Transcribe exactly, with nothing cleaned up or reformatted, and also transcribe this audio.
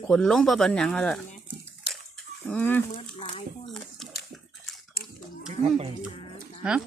ขนลงปะปันหยังอะไร อืม เมื่อหลายคน ฮะ